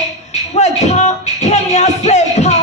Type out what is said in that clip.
我的跤遐尔仔细跤。